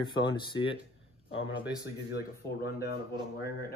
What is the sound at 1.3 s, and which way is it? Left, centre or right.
Speech, left.